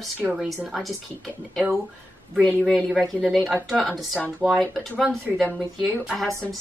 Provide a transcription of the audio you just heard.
Obscure reason, I just keep getting ill really, really regularly. I don't understand why, but to run through them with you, I have some